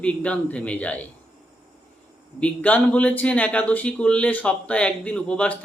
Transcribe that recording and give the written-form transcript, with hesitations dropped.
বিজ্ঞান থেমে যায়। বিজ্ঞান বলেছেন একাদশী করলে সপ্তাহে একদিন উপবাস।